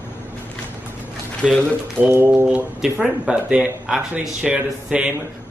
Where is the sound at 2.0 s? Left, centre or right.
Right.